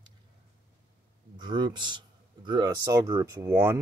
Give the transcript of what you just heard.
Cell groups 1